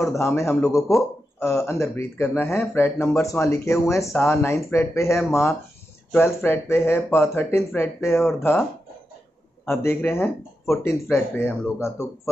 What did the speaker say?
और धा में हम लोगों को अंदर ब्रीथ करना है। फ्रेट नंबर्स वहाँ लिखे हुए हैं। सा 9th freight पे है, मा 12th freight पे है, पा 13th freight पे है और धा आप देख रहे हैं 14th freight पे है हम लोग का। तो।